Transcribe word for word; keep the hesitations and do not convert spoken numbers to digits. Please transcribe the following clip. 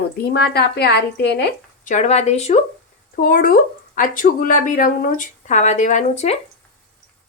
ધીમા તાપે આ રીતે એને ચડવા દઈશું. થોડું આછું ગુલાબી રંગનું જ થવા દેવાનું છે.